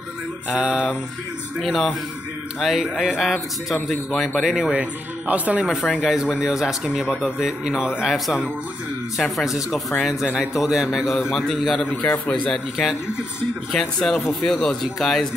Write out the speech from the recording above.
You know, I have some things going, but anyway, I was telling my friend guys when they was asking me about the, you know, I have some San Francisco friends, and I told them, I go, one thing you gotta be careful is that you can't settle for field goals. You guys.